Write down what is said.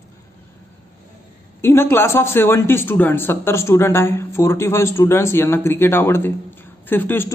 In a class of 70 student, 70 student आहे, 45 students यांना cricket आवडते, 50.